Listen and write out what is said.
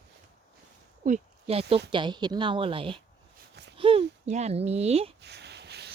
อุ้ยยายตกใจเห็นเงาอะไร ย่านหมี